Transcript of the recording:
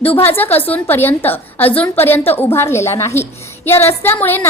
दुभाजक असून अजूनपर्यंत उभारलेला नाही. या रस्त्यामुळे.